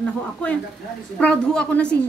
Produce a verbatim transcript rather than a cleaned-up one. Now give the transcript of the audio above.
Na ho ako eh. Proud ho ako na senior.